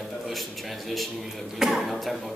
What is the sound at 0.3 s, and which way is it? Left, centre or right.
A man's voice, centre.